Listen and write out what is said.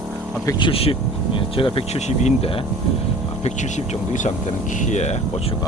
한 170, 예, 제가 172인데 170 정도 이상 되는 키의 고추가.